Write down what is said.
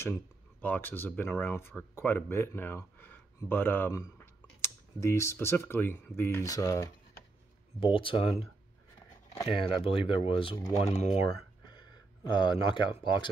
Boxes have been around for quite a bit now, but these specifically, these Boltund, and I believe there was one more knockout box.